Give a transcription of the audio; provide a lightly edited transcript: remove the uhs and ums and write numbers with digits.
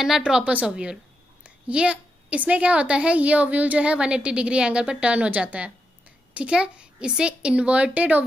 Anatropous ovule, ये इसमें क्या होता है, ये ओव्यूल जो है 180 डिग्री एंगल पर टर्न हो जाता है, ठीक है। इसे इन्वर्टेड।